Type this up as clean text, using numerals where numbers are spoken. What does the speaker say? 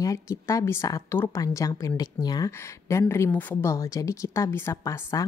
Kita bisa atur panjang pendeknya dan removable. Jadi kita bisa pasang.